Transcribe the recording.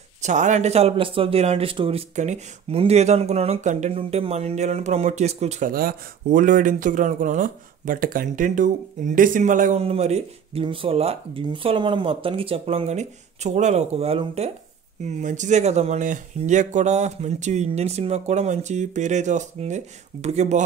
చాలా అంటే చాలా ప్లస్ అవుతుంది ఇలాంటి స్టోరీస్. కానీ ముందు ఏదో అనుకున్నాను, కంటెంట్ ఉంటే మన ఇండియాలోనే ప్రమోట్ చేసుకోవచ్చు కదా, వరల్డ్ వైడ్ ఎందుకు అనుకున్నాను. బట్ కంటెంట్ ఉండే సినిమాలాగా ఉంది మరి గ్లిమ్స్ వల్ల మనం మొత్తానికి చెప్పలేం, కానీ చూడాలి. ఒకవేళ ఉంటే మంచిదే కదా, మన ఇండియాకి కూడా మంచి, ఇండియన్ సినిమాకి కూడా మంచి పేరు అయితే వస్తుంది. ఇప్పటికే.